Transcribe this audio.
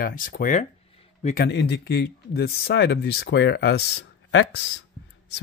Square. We can indicate the side of the square as x. So